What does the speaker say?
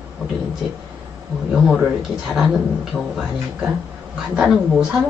우리는 이제 뭐 영어를 이렇게 잘하는 경우가 아니니까 간단한 거 뭐 사.